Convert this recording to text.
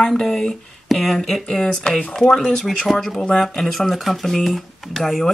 Day, and it is a cordless rechargeable lamp, and it's from the company Gaiyo.